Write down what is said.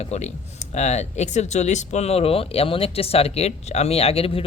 করি। এক্সেল 4015 এমন একটি সার্কিট, আমি আগের ভিডিও।